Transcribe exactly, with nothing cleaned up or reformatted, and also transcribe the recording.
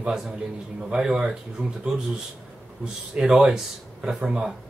Invasão alienígena em Nova York, junta todos os, os heróis para formar.